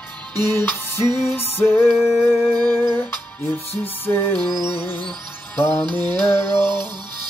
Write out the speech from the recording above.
If she say, buy me a rose.